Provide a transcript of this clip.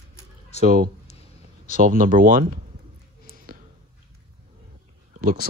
So solve number 1 looks